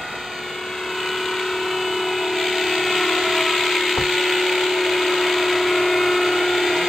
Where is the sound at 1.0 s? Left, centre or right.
Centre.